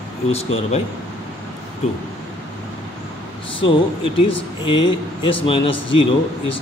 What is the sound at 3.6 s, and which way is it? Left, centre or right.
A man's voice, left.